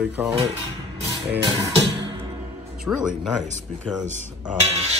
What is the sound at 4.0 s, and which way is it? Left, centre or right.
Cutlery, right.